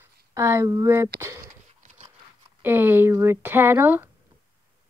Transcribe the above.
I ripped a Rattata.